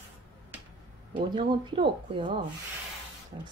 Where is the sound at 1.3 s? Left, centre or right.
Centre.